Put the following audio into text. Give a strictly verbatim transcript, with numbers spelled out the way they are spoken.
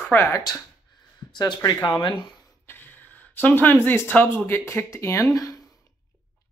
Cracked, so that's pretty common. Sometimes these tubs will get kicked in.